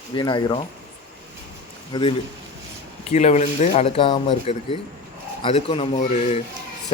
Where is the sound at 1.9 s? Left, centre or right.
Left.